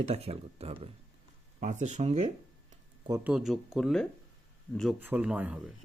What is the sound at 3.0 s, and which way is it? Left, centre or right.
Speech, centre.